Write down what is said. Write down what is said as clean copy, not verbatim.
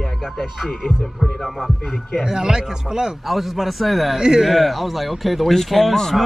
Yeah, I got that shit. It's imprinted on my fitted cap. Yeah, I like his flow. I was just about to say that. Yeah. I was like, okay, the way he came on.